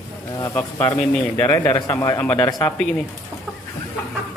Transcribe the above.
Nah, Pak Suparmin nih, darahnya darah sama darah sapi ini.